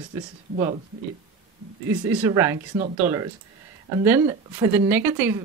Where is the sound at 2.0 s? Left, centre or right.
Centre.